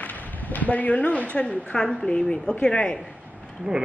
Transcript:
But you know which one you can't play with. Okay, right? No.